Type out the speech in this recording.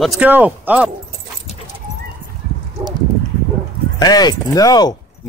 Let's go. Up. Hey, no.